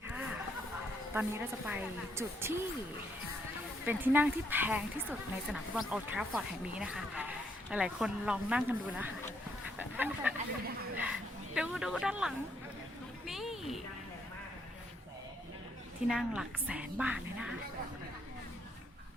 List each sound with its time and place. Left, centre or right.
0.1 s a sound: centre
1.1 s a woman's voice: centre
3.8 s speech: centre
9.7 s duck: centre
10.9 s speech: centre
13.2 s a sound: centre
16.0 s speech: centre